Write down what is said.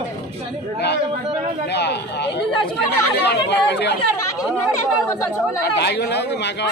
ఎందుకు చచ్చిపోతారు? తాగి ఉన్నది మాకు.